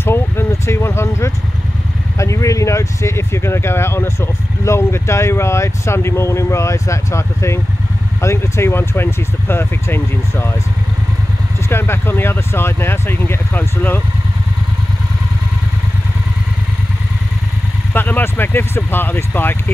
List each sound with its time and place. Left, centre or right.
0.0 s speech: left
11.7 s speech: left
17.9 s speech: left